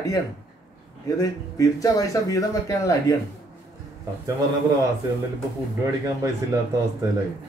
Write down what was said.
അടിയാണ്. ഏത് പിരിച്ച പൈസ വീതം വെക്കാനുള്ള അടിയാണ്. സത്യം പറഞ്ഞ പ്രവാസികളിൽ ഇപ്പൊ ഫുഡ് മേടിക്കാൻ പൈസ ഇല്ലാത്ത അവസ്ഥയിലായി.